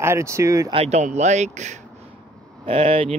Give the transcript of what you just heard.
Attitude I don't like. And, you